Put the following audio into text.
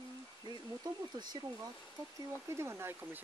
で、もともと城があったっていうわけではないかもしれない。